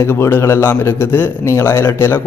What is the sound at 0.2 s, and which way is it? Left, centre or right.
A man's voice, left.